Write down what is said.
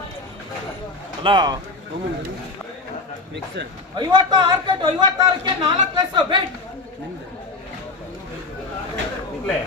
Hello. 56 ಕಟ್ಟು, 56ಕ್ಕೆ 4 lakh bait. ನಿಕ್ಲೆ.